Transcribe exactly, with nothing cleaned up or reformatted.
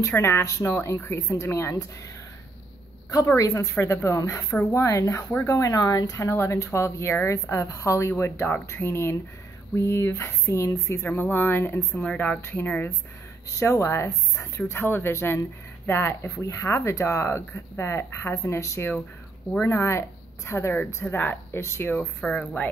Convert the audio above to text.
International increase in demand. Couple reasons for the boom. For one, we're going on ten, eleven, twelve years of Hollywood dog training. We've seen Cesar Millan and similar dog trainers show us through television that if we have a dog that has an issue, we're not tethered to that issue for life.